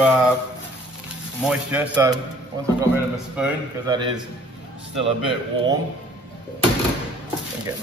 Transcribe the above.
Moisture, so once I've got rid of my spoon, because that is still a bit warm, and get